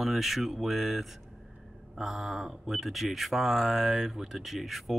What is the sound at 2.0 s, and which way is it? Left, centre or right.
Speech, centre.